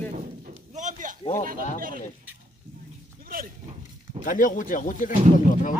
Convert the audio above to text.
Oh, kania kucha, kucha kan.